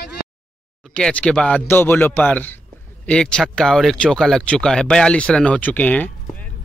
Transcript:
Catch के बाद 2 बॉलों पर एक छक्का और एक चौका लग चुका है। 42 रन हो चुके हैं।